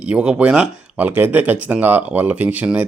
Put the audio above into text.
ఇవ్వకపోయినా వాళ్ళకైతే ఖచ్చితంగా వాళ్ళ పెన్షన్.